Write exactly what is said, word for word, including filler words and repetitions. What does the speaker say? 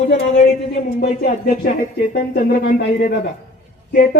बहुजन आघाडीचे जे मुंबईचे अध्यक्ष आहेत चेतन चंद्रकांत आहिरे दादा, चेतन.